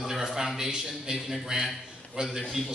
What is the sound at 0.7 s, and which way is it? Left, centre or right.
Speech, centre.